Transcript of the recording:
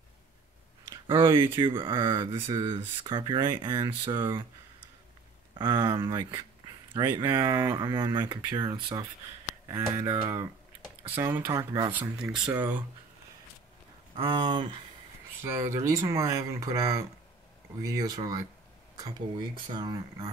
Hello YouTube, this is Copyright, and so, like, right now I'm on my computer and stuff, and, so I'm gonna talk about something. So the reason why I haven't put out videos for like a couple weeks, I don't know.